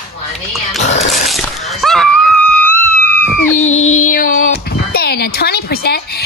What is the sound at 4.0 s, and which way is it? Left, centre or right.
Speech, left.